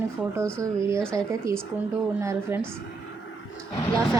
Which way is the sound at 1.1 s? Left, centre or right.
Centre.